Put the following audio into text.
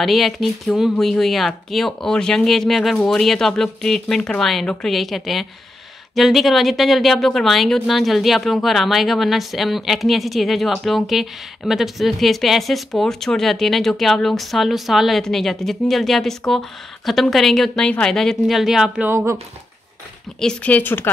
रही है एक्नी क्यों हुई हुई है आपकी, और यंग एज में अगर हो रही है तो आप लोग ट्रीटमेंट करवाएं। डॉक्टर यही कहते हैं जल्दी करवाएं, जितना जल्दी आप लोग करवाएंगे उतना जल्दी आप लोगों को आराम आएगा, वरना एक्नी ऐसी चीज़ है जो आप लोगों के मतलब फेस पे ऐसे स्पॉट छोड़ जाती है ना जो कि आप लोग सालों साल आ जाते नहीं जाते। जितनी जल्दी आप इसको ख़त्म करेंगे उतना ही फ़ायदा, जितनी जल्दी आप लोग इससे छुटकारा।